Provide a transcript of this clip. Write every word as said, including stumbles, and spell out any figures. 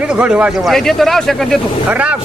घोडे वाजवा. ते देतो राव शकत देतो. राव.